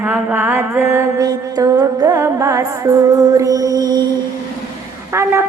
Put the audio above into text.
वाजवितो ग बासुरी. अन.